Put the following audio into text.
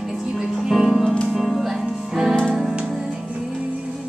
If you became a fool and fell in.